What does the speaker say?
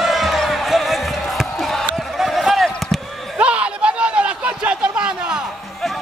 ¡Dale, Manolo, la concha de tu hermana!